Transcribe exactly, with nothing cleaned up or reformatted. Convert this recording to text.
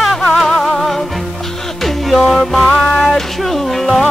You're my true love.